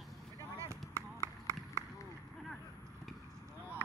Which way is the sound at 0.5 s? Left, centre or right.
Right.